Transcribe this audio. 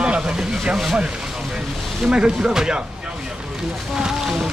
你麦克鸡块多少？